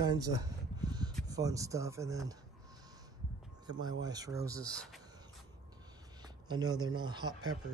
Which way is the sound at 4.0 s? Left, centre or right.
Centre.